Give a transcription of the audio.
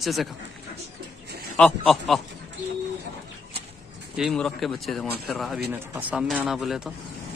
से आओ आओ आओ, यही मुर्ग के बच्चे थे वहाँ फिर रहा अभी नहीं थोड़ा सामने आना बोले तो।